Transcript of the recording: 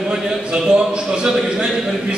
За то, что все-таки, знаете, олимпийские.